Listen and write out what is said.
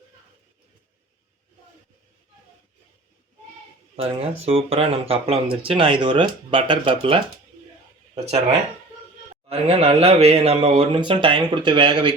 பாருங்கள், சூப்பராக நமக்கு அப்பளம் வந்துருச்சு. நான் இது ஒரு பட்டர் பேப்பரில் வச்சிட்றேன். பாருங்கள், நல்லா நம்ம ஒரு நிமிஷம் டைம் கொடுத்து வேக வைக்க.